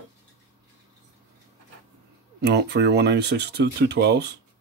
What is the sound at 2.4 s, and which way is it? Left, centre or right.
Speech, right.